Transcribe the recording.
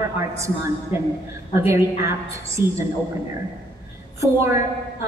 Arts Month and a very apt season opener. For